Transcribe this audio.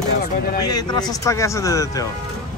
भैया इतना सस्ता कैसे दे देते हो?